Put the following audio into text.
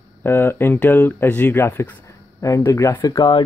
Intel HD graphics, and the graphic card.